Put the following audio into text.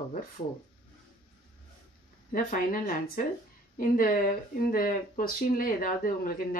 Power 4. இந்த final answer. இந்த கொஸ்டினில் ஏதாவது உங்களுக்கு இந்த